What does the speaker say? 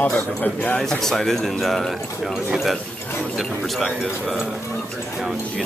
Of everything. Yeah, he's excited, and you get that different perspective. You get